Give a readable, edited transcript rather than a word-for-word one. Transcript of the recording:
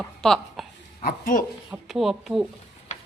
ಅಪ್ಪ. ಅಪ್ಪು. ಅಪ್ಪು ಅಪ್ಪು.